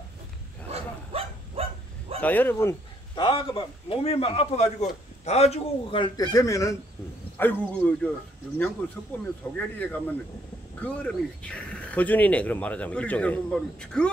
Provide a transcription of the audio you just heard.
자, 여러분. 다 그 몸이 막 아파가지고 다 죽어 갈 때 되면은 아이고 그 저 영양군 석보면 소계리에 가면 그 어른이 허준이네. 그럼 말하자면 일종의. 그.